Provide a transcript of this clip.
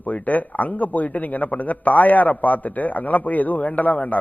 போயிட்டு அங்கே போயிட்டு நீங்கள் என்ன பண்ணுங்கள், தாயாரை பார்த்துட்டு அங்கெல்லாம் போய் எதுவும் வேண்டலாம் வேண்டாம்.